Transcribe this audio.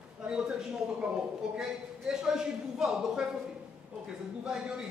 ואני רוצה לשמור אותו קרוב, אוקיי? יש לו איזושהי תגובה, הוא דוחף אותי. אוקיי, זו תגובה הגיונית.